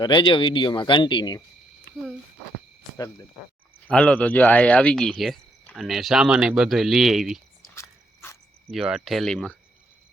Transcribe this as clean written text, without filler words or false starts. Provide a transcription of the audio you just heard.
તો રહેજો વિડીયોમાં કન્ટિન્યુ. હાલો, તો જો આ આવી ગઈ છે અને સામાન એ બધો લઈ આવી. જો આ ઠેલીમાં.